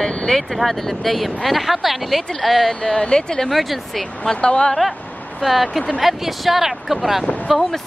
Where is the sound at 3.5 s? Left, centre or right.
Centre.